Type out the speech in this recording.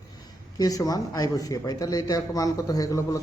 কে সমান আই বসিয়ে পাই। তাহলে এটা মান কত হয়ে গেল বলো?